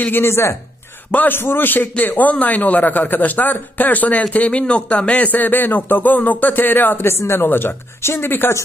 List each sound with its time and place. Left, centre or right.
0.2 s speech: left
1.1 s a man's voice: left
7.2 s speech: left
7.4 s speech: left